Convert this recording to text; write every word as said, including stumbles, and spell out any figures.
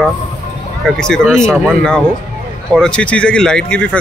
या किसी तरह का सामान ना हो। और अच्छी चीज़ है कि लाइट की भी।